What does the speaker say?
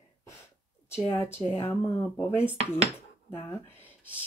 Ceea ce am povestit, da?